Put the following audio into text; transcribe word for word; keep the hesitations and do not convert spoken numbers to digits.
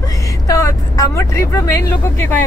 ତ ଆମ ଟ୍ରିପ୍ର ମେନ୍ ଲୋକ କିଏ କହିବାକୁ?